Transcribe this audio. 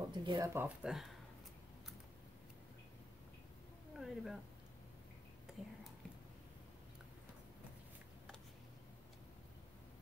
To get up off the, right about there.